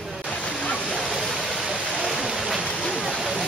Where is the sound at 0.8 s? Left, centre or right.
Centre.